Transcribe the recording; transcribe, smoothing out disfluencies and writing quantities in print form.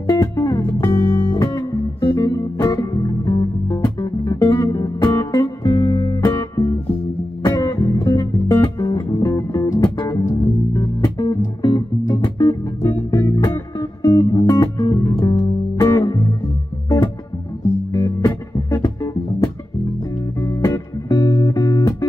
(no speech)